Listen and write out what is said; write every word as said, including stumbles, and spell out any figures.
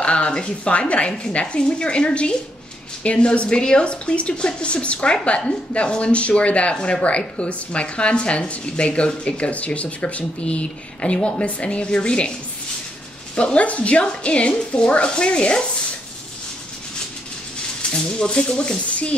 Um, if you find that I am connecting with your energy in those videos, please do click the subscribe button. That will ensure that whenever I post my content, they go, it goes to your subscription feed and you won't miss any of your readings. But let's jump in for Aquarius and we will take a look and see.